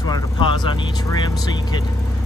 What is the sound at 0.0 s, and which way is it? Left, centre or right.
Vehicle, centre.